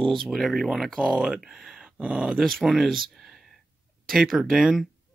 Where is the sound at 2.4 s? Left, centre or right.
Centre.